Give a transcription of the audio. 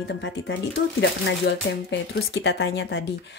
Tempati tadi itu tidak pernah jual tempe. Terus kita tanya tadi,